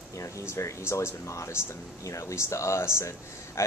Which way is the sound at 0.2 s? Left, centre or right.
Left.